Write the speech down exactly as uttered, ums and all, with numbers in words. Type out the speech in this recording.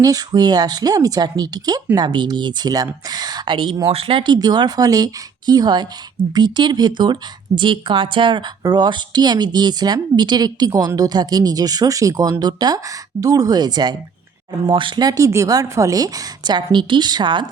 হয়ে আসলে আমি চাটনিটিকে নামিয়ে নিয়েছিলাম। আর এই মশলাটি দেওয়ার ফলে কি হয়, বিটের ভেতর যে কাঁচা রসটি আমি দিয়েছিলাম, বিটের একটি গন্ধ থাকে নিজস্ব, সেই গন্ধটা দূর হয়ে যায়। আর মশলাটি দেওয়ার ফলে চাটনিটির স্বাদ।